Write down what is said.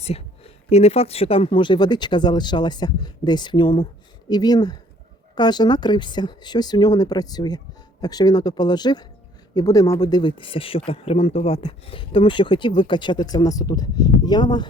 І не факт, що там, може, водичка залишалася десь в ньому. І він каже, накрився, щось у нього не працює. Так що він ото положив і буде, мабуть, дивитися, що там ремонтувати. Тому що хотів викачати, це в нас отут яма.